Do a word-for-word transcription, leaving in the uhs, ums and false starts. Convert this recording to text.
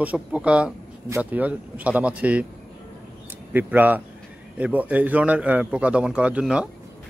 শোষক পোকা জাতীয় সাদামাছি, পিঁপড়া এবং এই ধরনের পোকা দমন করার জন্য।